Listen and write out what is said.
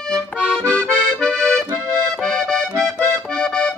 (no speech)